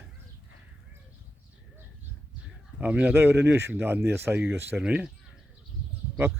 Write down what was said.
Amina da öğreniyor şimdi anneye saygı göstermeyi. Bak.